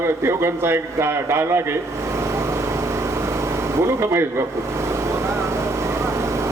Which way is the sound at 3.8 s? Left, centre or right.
Right.